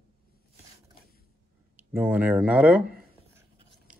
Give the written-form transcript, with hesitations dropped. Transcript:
Nolan Arenado.